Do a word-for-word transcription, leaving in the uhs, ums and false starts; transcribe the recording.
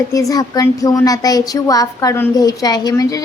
ती झाकण ठेवून आता याची वाफ काढून घ्यायची आहे. म्हणजे.